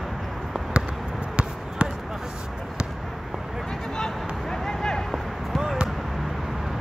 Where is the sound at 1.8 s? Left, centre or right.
Right.